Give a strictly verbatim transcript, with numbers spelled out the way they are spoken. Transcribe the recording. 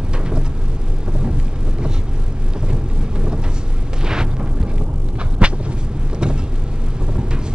(no speech)